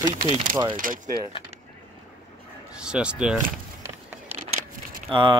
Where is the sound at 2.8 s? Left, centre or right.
Centre.